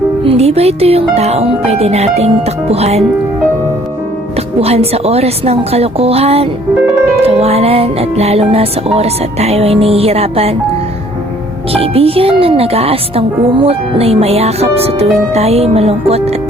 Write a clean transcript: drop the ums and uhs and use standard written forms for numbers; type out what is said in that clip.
Hindi ba ito yung taong pwede nating takbuhan? Takbuhan sa oras ng kalokohan, tawanan at lalo na sa oras at tayo ay nahihirapan. Kaibigan na nag-aas ng kumot na mayakap sa tuwing tayo ay malungkot at